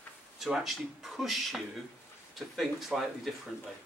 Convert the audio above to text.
To actually push you to think slightly differently.